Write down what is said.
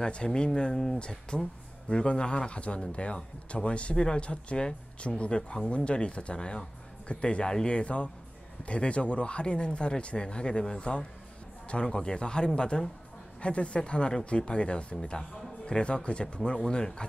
제가 재미있는 제품, 물건을 하나 가져왔는데요. 저번 11월 첫 주에 중국의 광군절이 있었잖아요. 그때 이제 알리에서 대대적으로 할인 행사를 진행하게 되면서 저는 거기에서 할인받은 헤드셋 하나를 구입하게 되었습니다. 그래서 그 제품을 오늘 같이